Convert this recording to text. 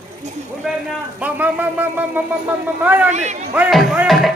உன் பேர் என்ன? மா மா மா மா மா மா மா மா மாயாண்டி மாயாண்டி மாயாண்டி.